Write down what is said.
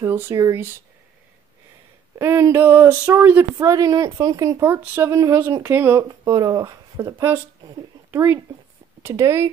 Hill series. And, sorry that Friday Night Funkin' Part 7 hasn't came out, but, for the past three, today,